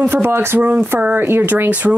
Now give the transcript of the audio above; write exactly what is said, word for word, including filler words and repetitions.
Room for books, room for your drinks, room